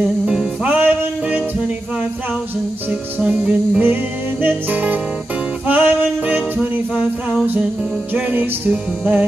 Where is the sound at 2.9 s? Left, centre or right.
Centre.